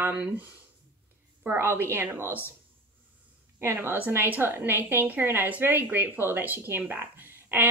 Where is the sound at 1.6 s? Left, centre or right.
Right.